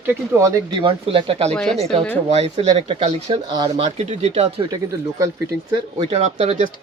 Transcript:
এটা কিন্তু অনেক ডিমান্ডফুল একটা কালেকশন। এটা হচ্ছে YSL এর একটা কালেকশন। আর মার্কেটে যেটা আছে ওইটা কিন্তু লোকাল ফিটিংস এর, ওইটার আপনারা জাস্ট